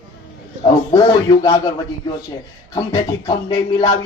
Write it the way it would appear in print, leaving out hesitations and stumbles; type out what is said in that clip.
હવે બહુ યુગ આગળ વધી ગયો છે. ખંભેથી ખંભ નહીં મિલાવી.